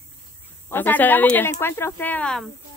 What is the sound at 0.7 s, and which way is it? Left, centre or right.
Speech, centre.